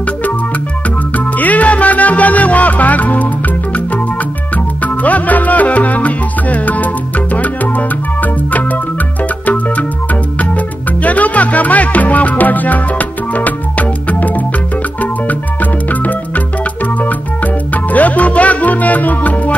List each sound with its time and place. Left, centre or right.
1.1 s music: left
11.0 s music: left